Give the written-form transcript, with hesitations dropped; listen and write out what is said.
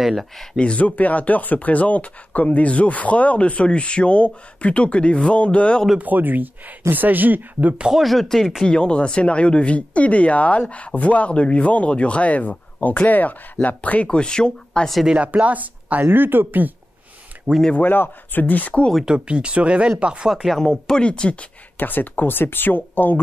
Les opérateurs se présentent comme des offreurs de solutions plutôt que des vendeurs de produits. Il s'agit de projeter le client dans un scénario de vie idéal, voire de lui vendre du rêve. En clair, la précaution a cédé la place à l'utopie. Oui, mais voilà, ce discours utopique se révèle parfois clairement politique, car cette conception